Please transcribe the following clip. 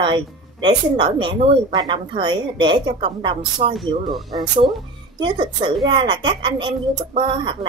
Để xin lỗi mẹ nuôi và đồng thời để cho cộng đồng xoa dịu xuống. Chứ thực sự ra là các anh em YouTuber hoặc là.